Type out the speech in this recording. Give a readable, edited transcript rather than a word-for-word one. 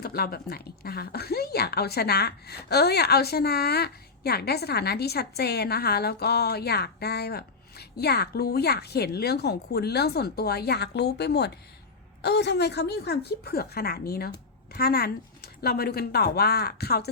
กับเราแบบไหนนะคะอยากเอาชนะ เออ อยากเอาชนะ อยากได้สถานะที่ชัดเจนนะคะ แล้วก็อยากได้แบบ อยากรู้อยากเห็นเรื่องของคุณเรื่องส่วนตัว อยากรู้ไปหมด เออทำไมเขามีความขี้เผือกขนาดนี้เนาะถ้านั้นเรามาดูกันต่อว่าเขาจะ